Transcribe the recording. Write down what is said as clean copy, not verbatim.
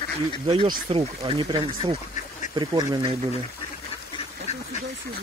И даешь с рук, они прям с рук прикормленные были. Потом сюда еще.